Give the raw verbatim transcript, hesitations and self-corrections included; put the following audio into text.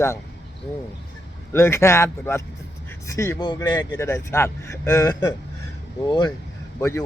องอืม เลิกงานเปิดวัน สี่โมงแรกกินได้สัตว์เออ โอ้ยบ่อยู่.